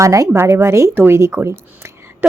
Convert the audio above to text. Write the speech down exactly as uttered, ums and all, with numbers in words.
বানাই, বারে বারেই তৈরি করি। তো।